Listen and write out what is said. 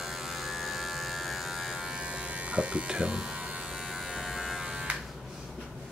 Hard to tell.